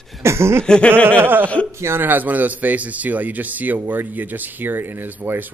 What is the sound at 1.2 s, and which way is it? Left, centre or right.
Speech, right.